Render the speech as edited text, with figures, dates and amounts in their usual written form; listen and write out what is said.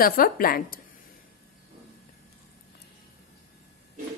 Of a plant.